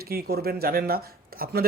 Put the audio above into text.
কি করবেন জানেন না। আপনাদের।